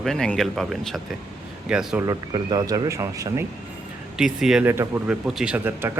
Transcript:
Angle পাবেন সাথে, গ্যাসও load করে দেওয়া যাবে, সমস্যা নেই। TCL এটা পড়বে 25,000 টাকা।